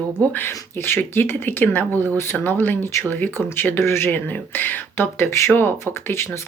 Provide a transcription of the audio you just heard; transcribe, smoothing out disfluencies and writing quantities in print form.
Якщо діти такі не були усиновлені чоловіком чи дружиною. Тобто, якщо фактично